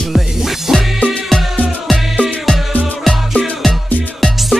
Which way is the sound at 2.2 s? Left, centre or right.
Left.